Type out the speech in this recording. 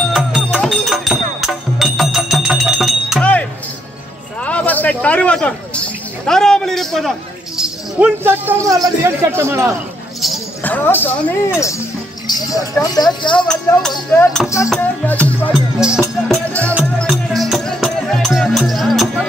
சாபத்தை தருவதும் தராமல் இருப்பதும் உன் சட்டம் அல்லது என் சட்டமாடா? சாமி.